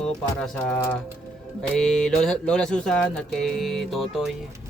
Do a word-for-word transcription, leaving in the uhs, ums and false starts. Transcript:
Para sa kay Lola, Lola Susan at kay Totoy.